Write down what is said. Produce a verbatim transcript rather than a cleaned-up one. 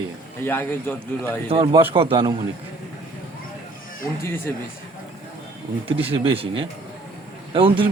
এই আগে যতদূর হয়। তোমার বয়স কত আনুমানিক? উনত্রিশে বেশি। উনত্রিশের বেশি না? উনত্রিশ।